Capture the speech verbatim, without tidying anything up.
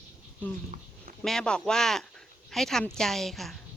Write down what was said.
อืมแม่บอกว่าให้ทำใจค่ะ